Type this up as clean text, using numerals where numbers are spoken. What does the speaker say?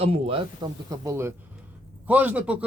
Амулети там до кабали. Кожне покоління.